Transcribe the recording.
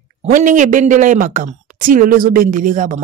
Mwa ndenge ebendela ye makambo ti lelo ezobendele kaka.